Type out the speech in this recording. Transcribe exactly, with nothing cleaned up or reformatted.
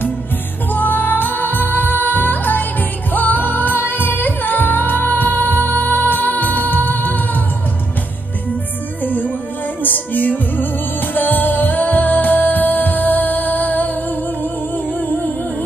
我爱离开的人，变做冤仇人。